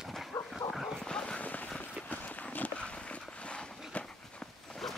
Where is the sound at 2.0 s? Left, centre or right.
Left.